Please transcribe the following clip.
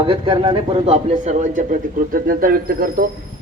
स्वागत करणार नाही, परंतु आपल्या सर्वांच्या प्रती कृतज्ञता व्यक्त करतो.